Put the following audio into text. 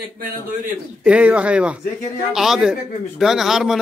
Ekmeğine doyurayım. Eyvah eyvah. Zekeriya Abi ekmek vermiş. Ben harmanı.